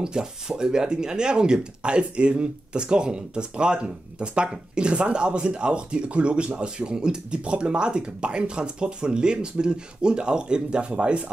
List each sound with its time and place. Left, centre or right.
0.0 s speech: centre